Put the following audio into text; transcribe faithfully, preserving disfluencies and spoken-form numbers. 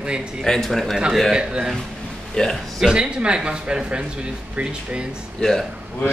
Atlantic. And Twin Atlantic, yeah. Can't forget them. Yeah. So, We seem to make much better friends with British bands. Yeah.